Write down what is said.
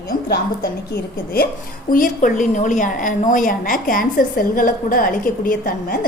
கிராம்பு தண்ணிக்கு இருக்குது. உயிர்கொல்லி நோயான கேன்சர் செல்களை கூட அழிக்கக்கூடிய தன்மை இந்த